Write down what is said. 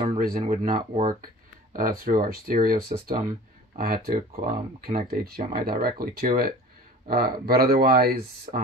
Some reason would not work through our stereo system. I had to connect HDMI directly to it. But otherwise,